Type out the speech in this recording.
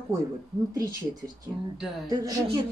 Такой вот, не три четверти. Да. Ты жакет.